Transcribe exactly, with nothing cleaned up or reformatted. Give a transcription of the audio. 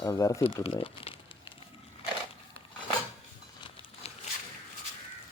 விரசி விட்டுருந்தேன்.